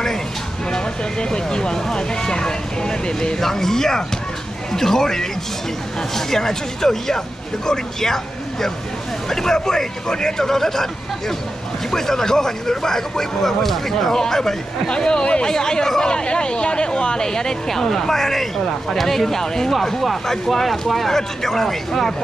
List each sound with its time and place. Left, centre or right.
0.7 s speech: left
3.3 s speech: centre
14.9 s speech: left
15.4 s speech: centre
19.7 s speech: centre